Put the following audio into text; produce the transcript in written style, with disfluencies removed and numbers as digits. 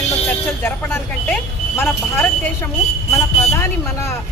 చర్చలు జరపడానికంటే మన భారతదేశము, మన ప్రధాని, మన